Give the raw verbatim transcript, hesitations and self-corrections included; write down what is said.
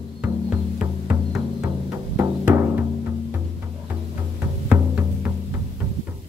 (no speech)